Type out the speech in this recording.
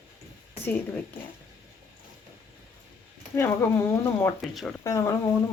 ചെയ്ത് വെക്കുക. ഇനി നമുക്ക് 3 മുട്ട ഒഴിച്ചു കൊടുക്കാം. നമ്മൾ 3.